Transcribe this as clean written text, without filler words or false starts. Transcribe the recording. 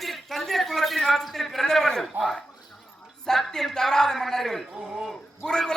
சந்திர குலத்தில் வம்சத்தில் பிறந்தவர்கள், சத்தியம் தவறாத மன்னர்கள், குருகுல.